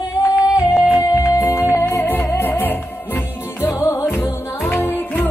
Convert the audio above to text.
İyi ki doğdun Aykut.